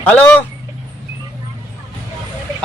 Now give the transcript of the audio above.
Halo.